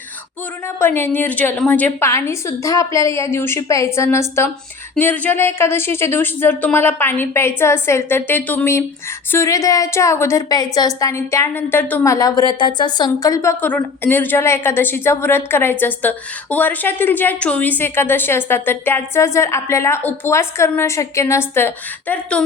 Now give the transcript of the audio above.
पूर्णपणे निर्जल म्हणजे पाणीसुद्धा आपल्याला या दिवशी प्यायचं नसतं. निर्जला एकादशीच्या दिवशी जर तुम्हाला पाणी प्यायचं असेल तर ते तुम्ही सूर्योदयाच्या अगोदर प्यायचं असतं आणि त्यानंतर तुम्हाला व्रताचा संकल्प करून निर्जला एकादशीचं व्रत करायचं असतं. वर्षातील ज्या 24 एकादशी असतात तर त्याचा जर आपल्याला उपवास करणं शक्य नसतं तर तुम्ही.